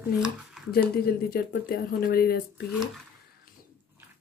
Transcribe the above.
में जल्दी जल्दी झटपट तैयार होने वाली रेसिपी है।